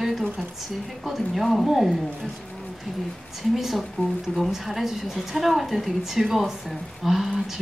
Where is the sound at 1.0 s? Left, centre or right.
Centre.